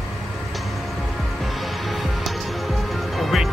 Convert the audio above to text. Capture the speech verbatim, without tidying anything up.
Oh, wait.